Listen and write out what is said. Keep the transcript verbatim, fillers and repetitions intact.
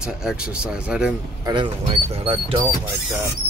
To exercise. I didn't I didn't like that. I don't like that.